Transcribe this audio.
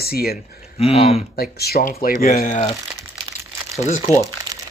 And like strong flavors. Yeah. So this is cool.